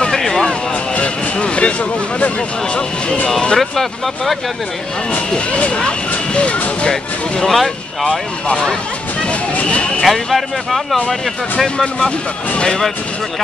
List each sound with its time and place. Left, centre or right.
0.0 s a sound: centre
0.9 s a sound: left
2.1 s speech: left
3.5 s speech: centre
5.3 s speech: left
6.9 s speech: centre
7.5 s speech: centre
9.2 s speech: left
10.0 s speech: centre